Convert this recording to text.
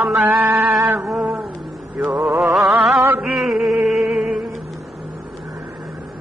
मैं हूँ जोगी।